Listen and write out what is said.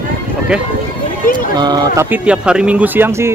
Oke. Tapi tiap hari Minggu siang sih.